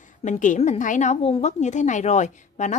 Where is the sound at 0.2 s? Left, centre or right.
Left.